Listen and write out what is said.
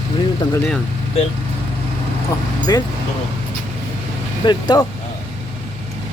Ano yung tanggal na yan? Belt. Oh, belt? Durog. Belt to? Ah.